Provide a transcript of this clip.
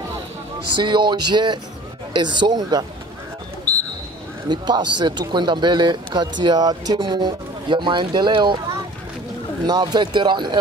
COJ Ezonga. Ni pase tu kwenda mbele kati ya timu ya Maendeleo na Veteran.